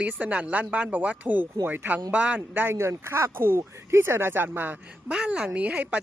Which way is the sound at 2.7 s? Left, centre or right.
Right.